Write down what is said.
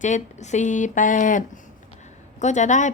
748 ก็จะได้